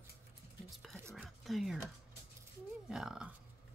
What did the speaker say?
Just put it right there. Yeah.